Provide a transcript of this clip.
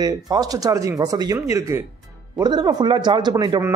Fast charging வசதியும் இருக்கு. ஒரு தடவை ஃபுல்லாக சார்ஜ் பண்ணிட்டோம்னா.